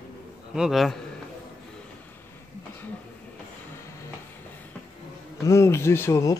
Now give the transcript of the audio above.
Ну да. Ну, здесь вот.